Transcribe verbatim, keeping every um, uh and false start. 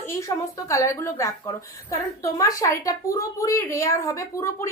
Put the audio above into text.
এই সমস্ত কালারগুলো গ্র্যাব করো, কারণ তোমার শাড়িটা পুরোপুরি রেয়ার হবে, পুরোপুরি।